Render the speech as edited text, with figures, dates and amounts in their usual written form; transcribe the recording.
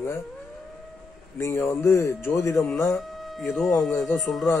நீங்கள் வந்து ஜோதிடம்னா ஏதோ அவங்க ஏதோ சொல்கிறாங்க.